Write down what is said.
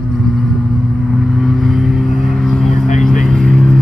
Paisley.